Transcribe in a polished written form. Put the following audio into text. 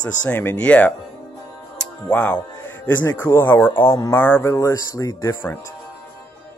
The same. And yet, wow, isn't it cool how we're all marvelously different?